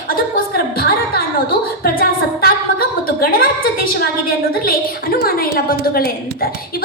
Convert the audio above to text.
ಅದಕ್ಕೋಸ್ಕರ ಭಾರತ ಅನ್ನೋದು ಪ್ರಜಾಸತ್ತಾತ್ಮಕ ಮತ್ತು ಗಣರಾಜ್ಯ ದೇಶವಾಗಿದೆ ಅನ್ನೋದ್ರಲ್ಲಿ ಅನುಮಾನ ಇಲ್ಲ ಬಂಧುಗಳೇ ಅಂತ.